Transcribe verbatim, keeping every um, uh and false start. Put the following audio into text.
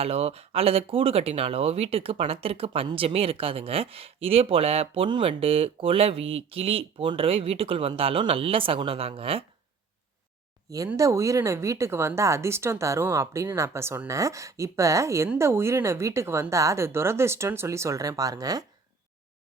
அல்லது கூடு கட்டினாலோ வீட்டுக்கு பணத்திற்கு பஞ்சமே இருக்காதுங்க. இதே போல் பொன் வண்டு, குளவி, கிளி போன்றவை வீட்டுக்குள் வந்தாலும் நல்ல சகுனம் தாங்க. எந்த உயிரினம் வீட்டுக்கு வந்தால் அதிர்ஷ்டம் தரும் அப்படின்னு நான் இப்போ சொன்னேன். இப்போ எந்த உயிரினம் வீட்டுக்கு வந்தால் அது துரதிர்ஷ்டம்னு சொல்லி சொல்கிறேன் பாருங்கள்.